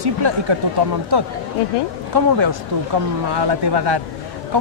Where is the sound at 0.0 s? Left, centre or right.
Right.